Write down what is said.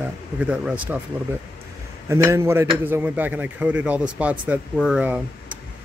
Look at that rust off a little bit. And then what I did is I went back and I coated all the spots that were